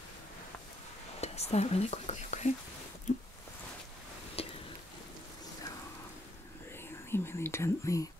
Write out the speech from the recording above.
Test that really quickly, okay? So, really, really gently.